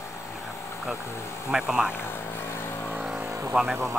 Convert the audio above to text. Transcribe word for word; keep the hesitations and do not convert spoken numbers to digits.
นะครับก็คือไม่ประมาทครับ เพื่อความไม่ประมาท